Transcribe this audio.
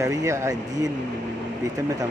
المشاريع دي اللي بيتم.